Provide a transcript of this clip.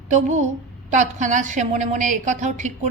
তবু তৎক্ষণাৎ সে মনে মনে একথাও ঠিক।